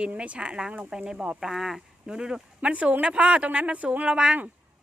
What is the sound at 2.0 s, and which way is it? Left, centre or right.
Speech, centre.